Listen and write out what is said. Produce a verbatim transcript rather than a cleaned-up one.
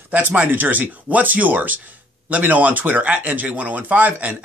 That's my New Jersey. What's yours? Let me know on Twitter at N J one oh one five and